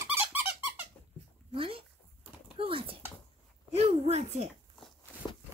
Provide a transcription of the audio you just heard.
Want it? Who wants it? Who wants it?